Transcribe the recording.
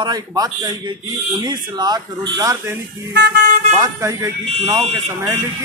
एक बात कही गई थी, 19 लाख रोजगार देने की बात कही गई थी चुनाव के समय, लेकिन।